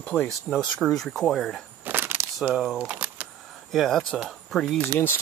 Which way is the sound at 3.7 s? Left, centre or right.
Centre.